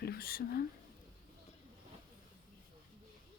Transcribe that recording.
Плюшева.